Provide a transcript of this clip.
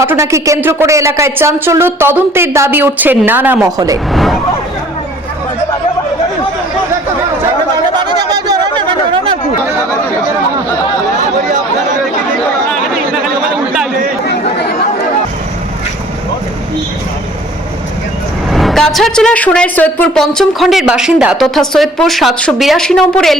ঘটনাকে কেন্দ্র করে এলাকায় চাঞ্চল্য, তদন্তের দাবি উঠছে নানা মহলে। কাছাড় জেলার সোনাইয়ের সৈয়দপুর পঞ্চম খণ্ডের বাসিন্দা তথা সৈয়দপুর 782 নম্বর।